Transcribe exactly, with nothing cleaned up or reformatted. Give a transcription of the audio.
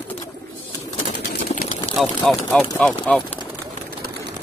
आओ आओ आओ आओ आओ।